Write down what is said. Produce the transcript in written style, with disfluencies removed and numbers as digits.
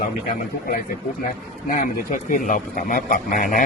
เรามีการบรรทุกอะไรเสร็จปุ๊บนะ หน้ามันจะเชิดขึ้นเราสามารถปรับมานะ